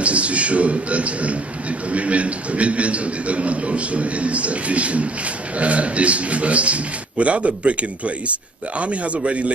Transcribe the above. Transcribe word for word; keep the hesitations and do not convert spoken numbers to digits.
That is to show that uh, the commitment, commitment of the government also in establishing uh, this university. Without the brick in place, the army has already laid.